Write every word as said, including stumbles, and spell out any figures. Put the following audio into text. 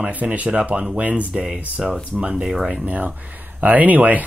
I finish it up on Wednesday, so it's Monday right now. Uh, anyway,